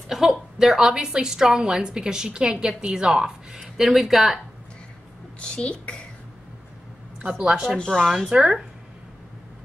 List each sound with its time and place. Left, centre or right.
0.1 s a woman's voice: centre
5.4 s speech: centre
7.3 s a woman's voice: centre
7.8 s speech: centre
8.3 s a woman's voice: centre